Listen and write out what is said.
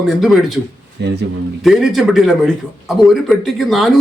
എന്ത് മേടിച്ചു? തേനീച്ച പെട്ടിയെല്ലാം മേടിക്കുക. അപ്പോൾ ഒരു പെട്ടിക്ക് 400.